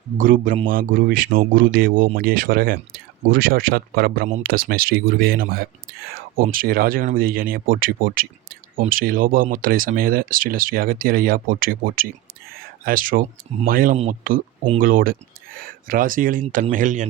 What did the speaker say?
குரு பிரம்மா குரு விஷ்ணு குரு தேவோ மகேஸ்வரக குரு சாட்சாத் பரபிரமம் தஸ்மை ஸ்ரீ குருவே நமக. ஓம் ஸ்ரீ ராஜகணபதி ஐயனே போற்றி போற்றி. ஓம் ஸ்ரீ லோபாமுத்திரை சமேத ஸ்ரீ ஸ்ரீ அகத்தியரையா போற்றி போற்றி. ஆஸ்ட்ரோ மயிலம் முத்து உங்களோடு. ராசிகளின் தன்மைகள்.